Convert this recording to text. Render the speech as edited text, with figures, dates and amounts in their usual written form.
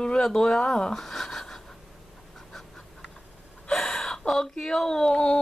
루루야, 너야. 아, 귀여워.